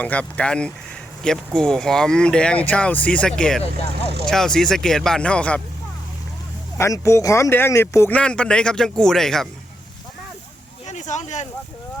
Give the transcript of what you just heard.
ครับการเก็บกู้หอมแดงชาวศรีสะเกษ ชาวศรีสะเกษบ้านเฮาครับ อันปลูกหอมแดงนี่ปลูกนานปานใดครับจังกู้ได้ครับ แค่นี้2 เดือน.